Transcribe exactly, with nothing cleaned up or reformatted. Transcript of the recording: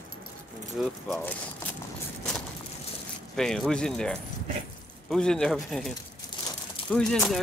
Goofballs. Bane, who's in there? Who's in there, Bane? Who's in there?